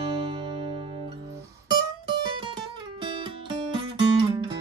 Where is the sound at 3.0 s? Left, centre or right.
Centre.